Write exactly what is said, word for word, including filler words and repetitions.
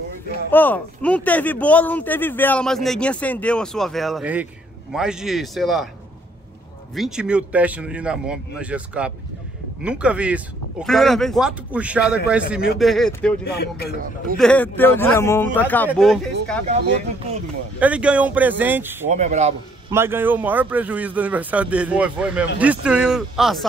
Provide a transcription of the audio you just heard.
Ó, não teve bolo, não teve vela, mas o neguinho acendeu a sua vela. Henrique, mais de, sei lá, vinte mil testes no dinamômetro na Gescap. Nunca vi isso. O cara em Primeira vez. Quatro puxadas com a S mil derreteu o dinamômetro. Derreteu o dinamômetro, acabou. Acabou com tudo, mano. Ele ganhou um presente. O homem é brabo. Mas ganhou o maior prejuízo do aniversário dele. Foi, foi mesmo. Destruiu a